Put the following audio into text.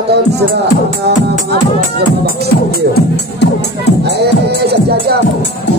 Sira ang mga bukas na mga box. Ay, sa Jaja.